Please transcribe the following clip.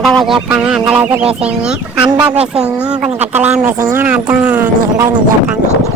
சொல்கிறத கேட்பாங்க. அந்த அளவுக்கு பேசுவீங்க, அன்பாக பேசுவீங்க, கொஞ்சம் கட்டளையாக பேசுவீங்க. ஆனால் அடுத்தவங்க நீங்கள் சொல்கிறத நீங்கள் கேட்பாங்க.